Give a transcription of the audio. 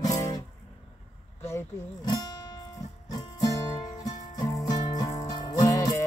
Baby.